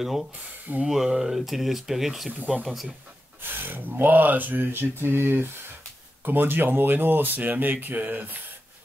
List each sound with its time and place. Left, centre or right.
0.0 s speech: centre
3.4 s a sound: right
4.0 s speech: right